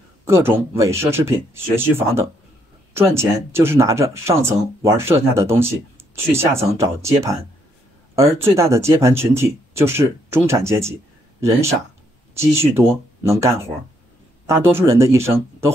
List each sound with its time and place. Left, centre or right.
0.2 s speech: centre
12.4 s speech: centre